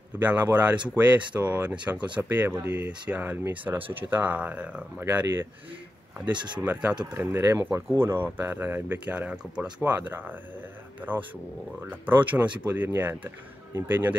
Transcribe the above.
Dobbiamo lavorare su questo, ne siamo consapevoli, sia il mister che la società, magari adesso sul mercato prenderemo qualcuno per invecchiare anche un po' la squadra, però sull'approccio non si può dire niente. L'impegno.